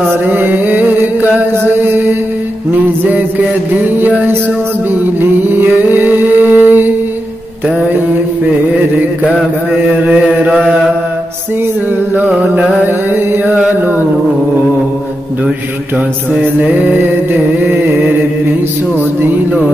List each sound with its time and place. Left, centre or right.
0.1 s mantra: right
5.0 s a sound: right
10.0 s chant: centre
12.1 s music: right
13.1 s mantra: right
13.6 s music: right
16.3 s music: right
18.9 s music: right